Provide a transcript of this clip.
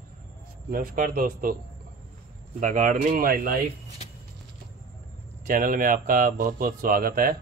नमस्कार दोस्तों, the gardening my life channel में आपका बहुत बहुत स्वागत है।